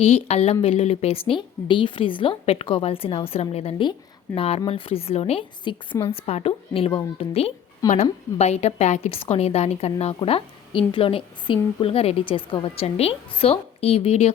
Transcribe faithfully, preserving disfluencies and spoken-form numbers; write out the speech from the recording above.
ఈ అల్లం వెల్లుల్లి పేస్ట్ని డీప్ ఫ్రిడ్జ్లో పెట్టుకోవాల్సిన అవసరం లేదండి. నార్మల్ ఫ్రిడ్జ్లోనే సిక్స్ మంత్స్ పాటు నిల్వ ఉంటుంది. మనం బయట ప్యాకెట్స్ కొనేదానికన్నా కూడా ఇంట్లోనే సింపుల్గా రెడీ చేసుకోవచ్చండి. సో ఈ వీడియో.